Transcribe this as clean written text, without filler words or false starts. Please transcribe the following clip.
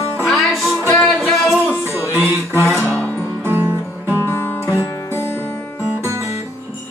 明日じゃ遅いから。